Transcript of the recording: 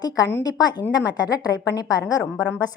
கண்டிப்பாக இந்த மெத்தடில் ட்ரை பண்ணி பாருங்கள். ரொம்ப ரொம்ப.